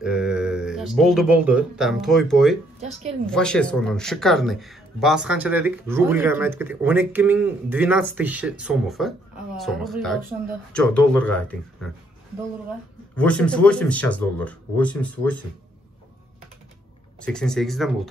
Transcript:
Болду, болду, там той пой. Жаш келин. Вообще сонун, шикарный. Баасы канча дедик? Рубльга эми айтып кетейик. 12 000, 12 тысяч сомов, э? Ооба. Рубльга Сомов, так. Ошондо. Жок, долларга айтың. Долларга. 88 сейчас доллар. 88. 88ден болуп.